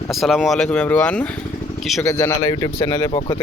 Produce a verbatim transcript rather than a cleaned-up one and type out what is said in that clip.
আসসালামু আলাইকুম এভরিওয়ান, কৃষকের জানালা ইউটিউব চ্যানেলের পক্ষ থেকে।